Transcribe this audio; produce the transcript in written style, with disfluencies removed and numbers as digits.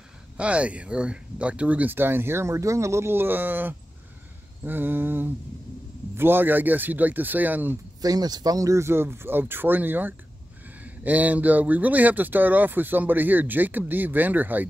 Hi, we're Dr. Rugenstein here, and we're doing a little vlog, I guess you'd like to say, on famous founders of Troy, New York. And we really have to start off with somebody here, Jacob D. Vanderhyde.